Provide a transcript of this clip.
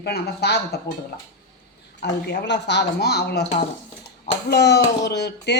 இப்போ நம்ம சாதத்தை போட்டுக்கலாம். அதுக்கு எவ்வளோ சாதமோ அவ்வளோ சாதம், அவ்வளோ ஒரு.